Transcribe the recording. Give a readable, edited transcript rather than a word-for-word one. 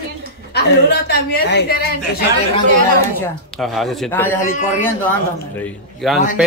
A Lulo también, si se siente gran diferencia. Ajá, se siente. Ah, ya salí corriendo, ándame. Sí. Gran.